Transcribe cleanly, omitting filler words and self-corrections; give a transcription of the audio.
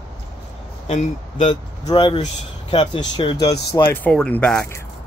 And the driver's captain's chair does slide forward and back.